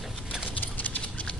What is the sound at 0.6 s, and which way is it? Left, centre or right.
Clip-clop, left.